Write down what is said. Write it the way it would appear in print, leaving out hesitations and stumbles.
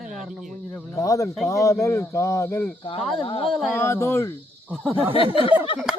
காதல் காதல் காதல். காதல் மோதல். காதல்.